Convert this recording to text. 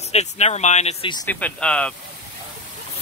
It's never mind. It's these stupid.